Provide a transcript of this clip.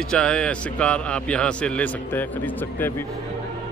चाहे ऐसी कार आप यहाँ से ले सकते हैं, खरीद सकते हैं भी।